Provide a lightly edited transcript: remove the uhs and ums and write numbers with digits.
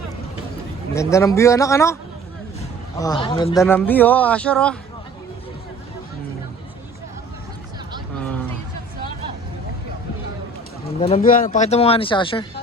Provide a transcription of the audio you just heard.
Ang ganda ng view, anak, ano? Ah, ang ganda ng view, oh, Asher, oh. Ah. Ganda ng view, ano? Pakita mo nga ni si Asher.